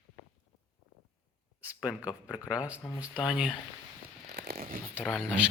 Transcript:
Спинка в прекрасному стані. Натуральна.